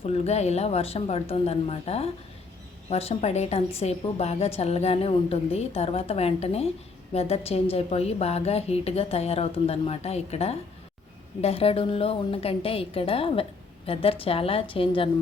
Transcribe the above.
ఫుల్గా ఇలా వర్షం పడుతుందన్నమాట. వర్షం పడేటంతసేపు బాగా చల్లగానే ఉంటుంది. తర్వాత వెంటనే వెదర్ చేంజ్ అయిపోయి బాగా హీట్గా తయారవుతుందన్నమాట. ఇక్కడ డెహ్రాడూన్లో ఉన్న కంటే ఇక్కడ వెదర్ చాలా చేంజ్.